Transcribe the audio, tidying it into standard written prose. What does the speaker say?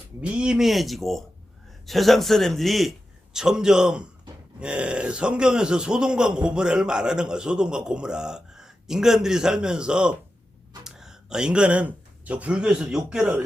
미미해지고 세상 사람들이 점점 성경에서 소돔과 고모라를 말하는 거야. 소돔과 고모라. 인간들이 살면서 인간은 저 불교에서 욕계라 그래.